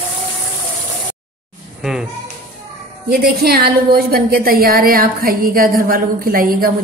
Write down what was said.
ये देखें आलू गोश्त बनके तैयार है। आप खाइएगा, घर वालों को खिलाइएगा।